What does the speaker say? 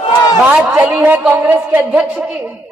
बात चली है कांग्रेस के अध्यक्ष की।